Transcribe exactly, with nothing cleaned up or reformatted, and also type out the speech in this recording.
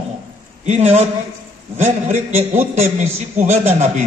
είναι ότι δεν βρήκε ούτε μισή κουβέντα να πει.